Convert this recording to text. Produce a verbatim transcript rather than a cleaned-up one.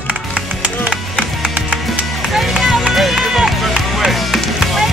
Way to go, Lions!